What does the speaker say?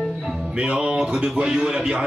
Méandre de boyaux labyrinthiques.